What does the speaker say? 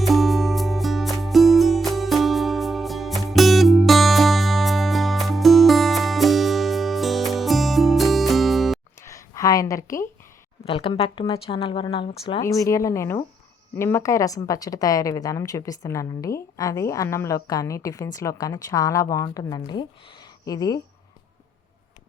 Hi అందరికీ, welcome back to my channel Varunal mix. ఈ వీడియోలో నేను నిమ్మకాయ రసం పచ్చడి తయారీ విధానం చూపిస్తున్నానండి. అది అన్నంలో కానీ టిఫిన్స్లో కానీ చాలా బాగుంటుందండి. ఇది.